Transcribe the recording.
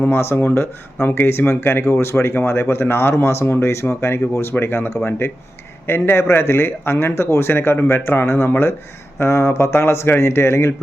മാസം കൊണ്ട് നമുക്ക് AC mechanic course പഠിക്കാം, അതേപോലെ തന്നെ 6 മാസം കൊണ്ട് AC mechanic course പഠിക്കാം എന്നൊക്കെ പറഞ്ഞിട്ട്. എന്റെ അഭിപ്രായത്തിൽ അങ്ങനത്തെ കോഴ്സിനെക്കാട്ടും ബെറ്ററാണ് നമ്മൾ 10-ാം ക്ലാസ് കഴിഞ്ഞിട്ട് അല്ലെങ്കിൽ.